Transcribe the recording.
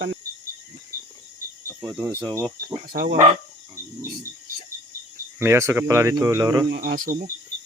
Ako itong asawa. Asawa mo. May aso ka pala dito, Lauro. Yung aso mo.